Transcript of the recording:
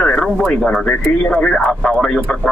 De rumbo y bueno, decidí yo no abrir hasta ahora yo personalmente.